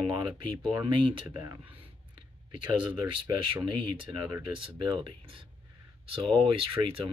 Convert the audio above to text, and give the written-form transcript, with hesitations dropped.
A lot of people are mean to them because of their special needs and other disabilities. So always treat them.